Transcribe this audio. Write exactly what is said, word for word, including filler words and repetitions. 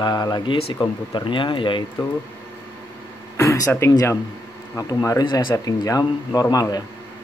Lagi si komputernya yaitu setting jam. Waktu kemarin saya setting jam normal ya.